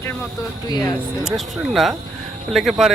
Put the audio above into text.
মতো একটু ইয়ে আছে। রেস্টুরেন্ট না, লেকের পাড়ে।